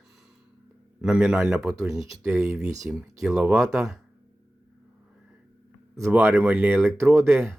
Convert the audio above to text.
Номінальна потужність 4,8 кВт. Зварювальні електроди.